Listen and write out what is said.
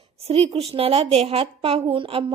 श्रीकृष्णाला देहात पाहून आम्हा.